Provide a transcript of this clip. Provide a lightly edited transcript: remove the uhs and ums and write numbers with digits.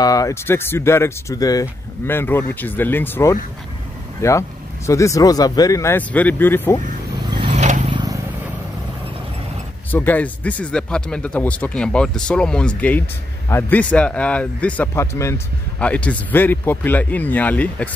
It takes you direct to the main road, which is the Links Road. Yeah. So these roads are very nice, very beautiful. So guys, this is the apartment that I was talking about, the Solomon's Gate. This apartment, it is very popular in Nyali.